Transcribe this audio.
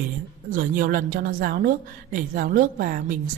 Rửa nhiều lần cho nó ráo nước, để ráo nước và mình.